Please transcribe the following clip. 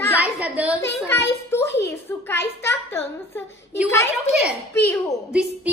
Gás da dança. Tem gás do riso, gás da dança e o outro é o quê? Espirro. Do espirro.